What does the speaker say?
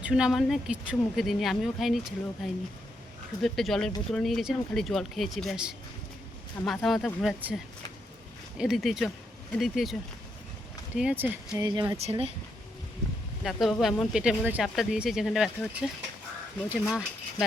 কিছু না মানে কিচ্ছু মুখে দিইনি, আমিও খাইনি, ছেলেও খাইনি। শুধু একটা জলের বোতল নিয়ে গেছিলাম, খালি জল খেয়েছি ব্যাস। আর মাথা মাথা ঘোরাচ্ছে। এদিক দিয়ে চল, এদিক দিয়ে চল, ঠিক আছে। এই যে আমার ছেলে, ডাক্তারবাবু এমন পেটের মধ্যে চাপটা দিয়েছে যেখানটা ব্যথা হচ্ছে, বলছে মা।